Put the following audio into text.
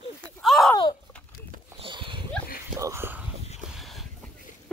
Oh!